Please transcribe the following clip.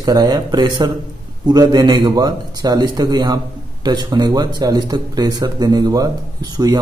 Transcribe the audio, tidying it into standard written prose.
कराया। प्रेशर पूरा देने के बाद 40 तक यहाँ टच होने के बाद 40 तक प्रेशर देने के बाद सुई।